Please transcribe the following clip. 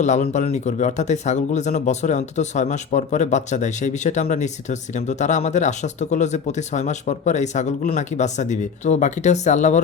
লালন পালনই করবে, অর্থাৎ এই ছাগলগুলো যেন বছরে অন্তত 6 মাস পর পরে বাচ্চা দেয়, সেই বিষয়টা আমরা নিশ্চিত হচ্ছিলাম। তো তারা আমাদের আশ্বস্ত করলো যে প্রতি 6 মাস পর পর এই ছাগলগুলো নাকি বাচ্চা দিবে। তো বাকিটা হচ্ছে আল্লাহ।